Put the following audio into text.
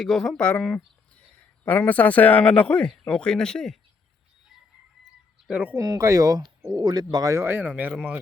GoFam, parang nasasayangan ako eh. Okay na siya eh. Pero kung kayo, uulit ba kayo? Ayan oh, meron mga